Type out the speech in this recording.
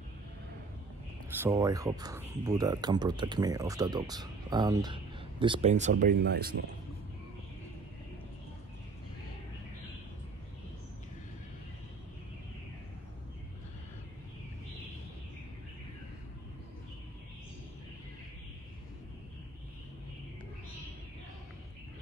So I hope Buddha can protect me of the dogs. And these paints are very nice, no?